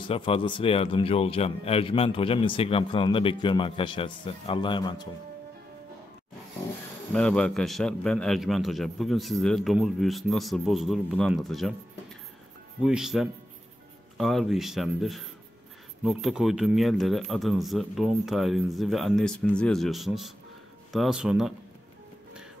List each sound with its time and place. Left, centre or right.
0.0 s speech: left
7.2 s a man's voice: centre
12.8 s a man's voice: centre